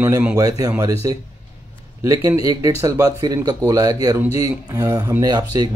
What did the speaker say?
उन्होंने मंगवाए थे हमारे से। लेकिन 1-1.5 साल बाद फिर इनका कॉल आया कि अरुण जी, हमने आपसे एक